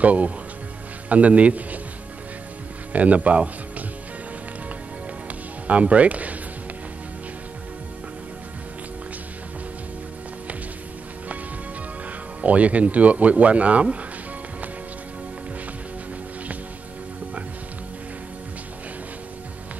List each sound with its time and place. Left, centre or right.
0.0 s a man's voice: right
2.9 s speech: right
5.7 s speech: right
12.4 s speech: right